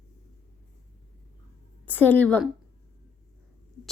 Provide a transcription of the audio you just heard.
செல்வம்.